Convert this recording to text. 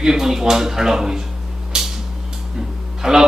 비교해 보니까 완전 달라 보이죠. 달라.